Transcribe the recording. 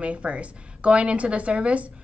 May 1st. Going into the service,